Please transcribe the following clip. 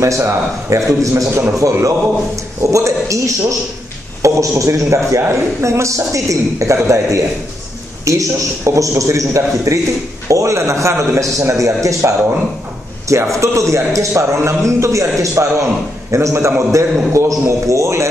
Μέσα εαυτού της μέσα από τον ορθό λόγο. Οπότε ίσως, όπως υποστηρίζουν κάποιοι άλλοι, να είμαστε σε αυτή την εκατονταετία. Ίσως, όπως υποστηρίζουν κάποιοι τρίτοι, όλα να χάνονται μέσα σε ένα διαρκές παρόν και αυτό το διαρκές παρόν να μην είναι το διαρκές παρόν ενός μεταμοντέρνου κόσμου όπου όλα